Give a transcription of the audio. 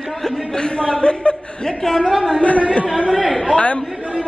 ये गरीब आदमी, ये कैमरा महंगे महंगे कैमरे।